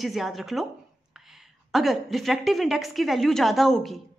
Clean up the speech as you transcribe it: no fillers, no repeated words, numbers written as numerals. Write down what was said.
चीज़ याद रख लो, अगर रिफ्रैक्टिव इंडेक्स की वैल्यू ज़्यादा होगी।